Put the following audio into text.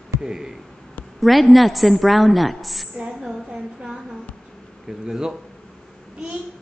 오케이. Red nuts and brown nuts. Red nuts and brown nuts. 계속해서. Big.